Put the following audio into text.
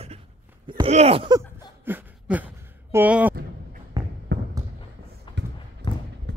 와.